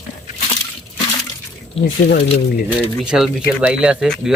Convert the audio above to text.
নিচে বাইলে। বিশাল বিশাল বাইলে আছে।